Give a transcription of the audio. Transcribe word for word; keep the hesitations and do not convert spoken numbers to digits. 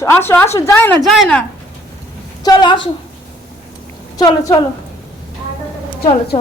আসো আসো, যায় না যায় না, চলো আসো, চলো চলো চলো চলো।